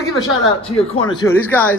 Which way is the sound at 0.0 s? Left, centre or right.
Centre.